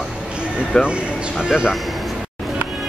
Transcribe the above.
Então, até já!